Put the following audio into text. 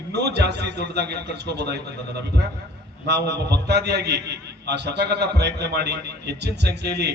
ಇನ್ನೂ ಜಾಸ್ತಿ ದೊಡ್ಡದಾಗಿ ಕಟ್ಸ್ಕೋಬಹುದಾಗಿತ್ತು ಅಂತ ನನ್ನ ಅಭಿಪ್ರಾಯ. ನಾವು ಒಬ್ಬ ಭಕ್ತಾದಿಯಾಗಿ ಆ ಶತಗತ ಪ್ರಯತ್ನ ಮಾಡಿ ಹೆಚ್ಚಿನ ಸಂಖ್ಯೆಯಲ್ಲಿ.